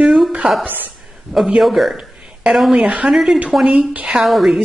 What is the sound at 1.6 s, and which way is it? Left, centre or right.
Speech, centre.